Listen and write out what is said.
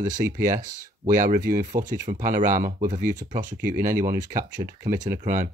The CPS, we are reviewing footage from Panorama with a view to prosecuting anyone who's captured committing a crime.